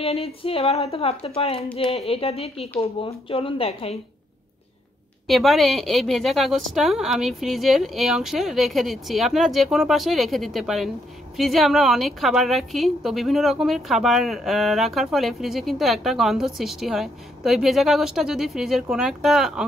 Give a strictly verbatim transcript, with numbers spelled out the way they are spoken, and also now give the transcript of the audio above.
নিচ্ছি। এবার হয়তো ভাবতে পারেন যে এটা দিয়ে কি করব, চলুন দেখাই। এবারে এই ভেজা কাগজটা আমি ফ্রিজের এই অংশে রেখে দিচ্ছি। আপনারা যে কোনো পাশে রেখে দিতে পারেন। ফ্রিজে আমরা অনেক খাবার রাখি, তো বিভিন্ন রকমের খাবার রাখার ফলে ফ্রিজে কিন্তু একটা গন্ধ সৃষ্টি হয়। তো এই ভেজা কাগজটা যদি ফ্রিজের কোনো একটা